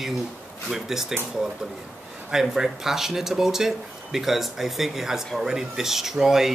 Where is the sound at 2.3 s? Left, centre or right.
Centre.